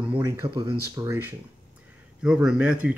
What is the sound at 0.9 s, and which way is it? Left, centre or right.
Speech, centre.